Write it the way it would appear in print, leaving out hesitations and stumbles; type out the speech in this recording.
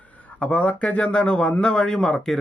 അപ്പോൾ അതൊക്കെ എന്താണ് വന്ന വഴി മറക്കരുത്.